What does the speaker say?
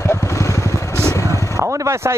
Aonde vai sair?